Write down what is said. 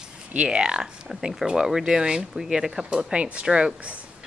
Yeah, I think for what we're doing, we get a couple of paint strokes.